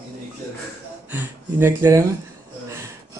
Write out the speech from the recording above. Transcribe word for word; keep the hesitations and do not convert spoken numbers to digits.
İneklere. İneklere mi? Evet.